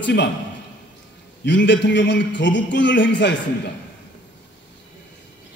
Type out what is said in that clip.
하지만 윤 대통령은 거부권을 행사했습니다.